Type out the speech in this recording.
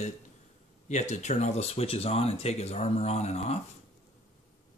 You have to turn all the switches on and take his armor on and off.